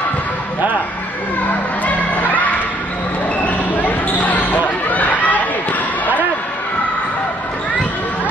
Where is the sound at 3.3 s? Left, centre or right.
Left.